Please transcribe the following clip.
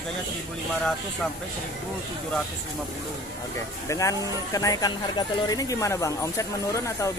Harganya 1.500 sampai 1.750. Oke. Dengan kenaikan harga telur ini gimana Bang? Omset menurun atau